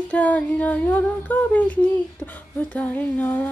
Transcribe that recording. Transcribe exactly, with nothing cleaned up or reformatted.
二人の喜びと二人の。